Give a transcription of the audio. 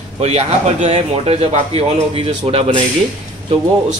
और यहाँ पर जो है मोटर जब आपकी ऑन होगी, जो सोडा बनाएगी, तो वो उस।